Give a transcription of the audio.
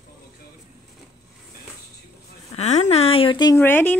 Anna, your thing ready.